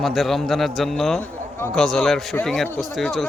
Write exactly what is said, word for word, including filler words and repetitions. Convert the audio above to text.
আমাদের রমজানের জন্য গজলের শুটিং এর প্রস্তুতি চলছে।